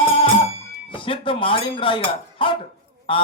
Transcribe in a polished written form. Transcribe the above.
ಸಿದ್ಧ ಮಾಳಿಂಗರಾಯ. ಹೌದು.